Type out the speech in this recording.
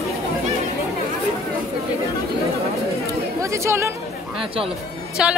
বলছি চলুন। হ্যাঁ চলো চলো।